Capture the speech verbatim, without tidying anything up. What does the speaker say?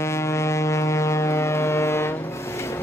(no speech)